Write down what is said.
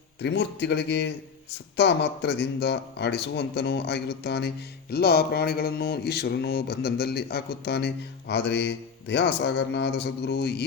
ತ್ರಿಮೂರ್ತಿಗಳಿಗೆ ಸತ್ತಾ ಮಾತ್ರದಿಂದ ಆಡಿಸುವಂತನೂ ಆಗಿರುತ್ತಾನೆ. ಎಲ್ಲ ಪ್ರಾಣಿಗಳನ್ನು ಈಶ್ವರನು ಬಂಧನದಲ್ಲಿ ಹಾಕುತ್ತಾನೆ. ಆದರೆ ದಯಾಸಾಗರನಾದ ಸದ್ಗುರು ಈ.